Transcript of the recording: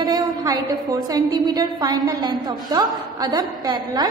है और height 4 centimetre. Find the length of the other parallel.